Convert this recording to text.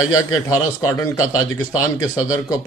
के 18 स्क्वाड्रन का ताजिकिस्तान के सदर को।